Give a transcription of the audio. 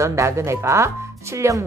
나그네가 칠령리.